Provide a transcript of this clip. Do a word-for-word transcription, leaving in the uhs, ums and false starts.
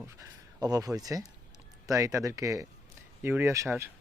অভাব হয়েছে, তাই তাদেরকে ইউরিয়া সার।